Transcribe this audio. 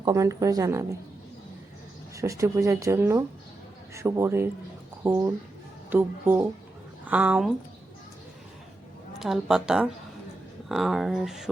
Comment করে জানাবে। ষষ্ঠী পূজার জন্য সুপারির খোল, দুব্ব, আম, তালপাতা আর।